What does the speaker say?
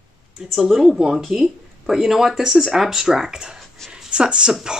It's a little wonky, but you know what? This is abstract. It's not supposed